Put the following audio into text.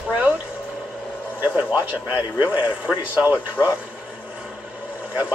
Road. I've been watching Matt. He really had a pretty solid truck. Got